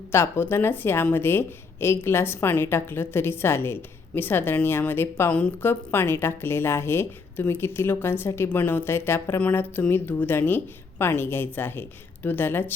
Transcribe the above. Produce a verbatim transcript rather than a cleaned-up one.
तापवतानाच यामध्ये एक ग्लास पाणी टाकलं तरी चालेल. मी साधारण यामध्ये पाऊण कप पाणी टाकलेलं आहे. तुम्ही किती लोकांसाठी बनवताय त्या प्रमाणात तुम्ही दूध आणि पाणी घ्यायचं आहे. दुधाला.